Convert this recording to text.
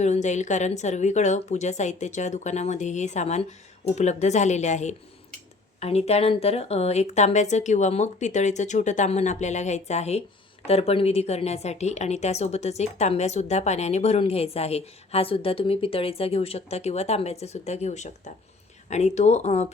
मिळून जाईल, कारण सर्वीकडं पूजा साहित्याच्या दुकानामध्ये हे सामान उपलब्ध झालेले आहे. आणि त्यानंतर एक तांब्याचं किंवा मग पितळेचं छोटं ताम्हण आपल्याला घ्यायचं आहे तर्पणविधी करण्यासाठी आणि त्यासोबतच एक तांब्यासुद्धा पाण्याने भरून घ्यायचा आहे. हा सुद्धा तुम्ही पितळेचा घेऊ शकता किंवा तांब्याचासुद्धा घेऊ शकता. आणि तो